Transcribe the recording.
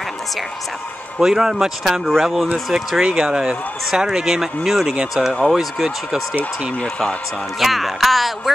Him this year. So. Well, you don't have much time to revel in this victory. You got a Saturday game at noon against an always good Chico State team. Your thoughts on coming back? We're